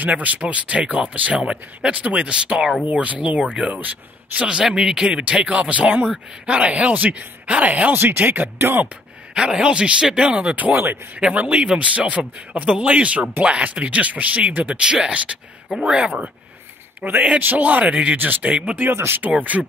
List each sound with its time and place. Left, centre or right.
0.0 s speech: right
8.0 s speech: right
9.3 s speech: centre
10.7 s speech: right
11.1 s speech: right
17.4 s speech: right